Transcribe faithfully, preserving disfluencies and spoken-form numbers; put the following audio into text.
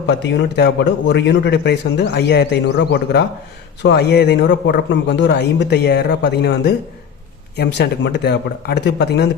பத்து யூனிட் தேவைப்படும். ஒரு யூனிட்டோட ப்ரைஸ் வந்து ஐயாயிரத்தி ஐநூறுரூவா போட்டுக்கிறோம். ஸோ ஐயாயிரத்தி ஐநூறுரூவா போடுறப்ப நமக்கு வந்து ஒரு ஐம்பத்தையாயிரரூவா பார்த்தீங்கன்னா வந்து எம் சாண்டுக்கு மட்டும் தேவைப்படும். அடுத்து பார்த்தீங்கன்னா வந்து.